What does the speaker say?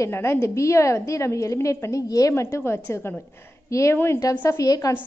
என்னன்னா, இந்த பியை வந்து நம்ம எலிமினேட் பண்ணி ஏ மட்டும் வச்சுருக்கணும். ஏவும் in terms of A.